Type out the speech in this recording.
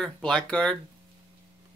Blackguard.